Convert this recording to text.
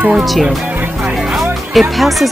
Towards you. It passes.